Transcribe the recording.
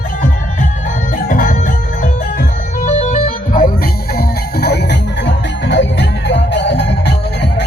(no speech)